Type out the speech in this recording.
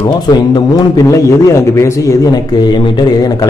so இந்த மூணு பின்னில் எது எனக்கு பேஸு, எது எனக்கு எமிட்டர், எது எனக்கு